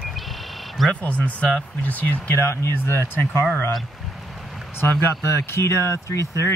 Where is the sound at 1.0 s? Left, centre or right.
Left.